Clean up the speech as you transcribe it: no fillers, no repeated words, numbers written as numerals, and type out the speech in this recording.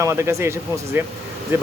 আমাদের কাছে এসে পৌঁছেছে যে।